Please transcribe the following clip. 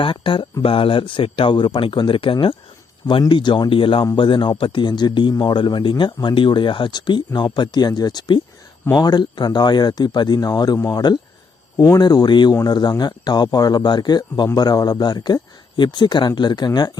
Tractor baler செட்டாக விற்பனைக்கு வந்திருக்காங்க. வண்டி ஜாண்டியெல்லாம் 5045 டி மாடல் வண்டிங்க. வண்டியுடைய HP 45 HP, model 2016 model. Owner ஒரே ஓனர் தாங்க. டாப் அவைலபிளாக இருக்குது, பம்பர் அவைலபிளாக இருக்குது, எப்சி கரண்ட்டில் இருக்குங்க.